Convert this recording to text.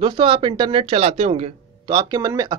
दोस्तों, आप इंटरनेट चलाते होंगे तो आपके मन में।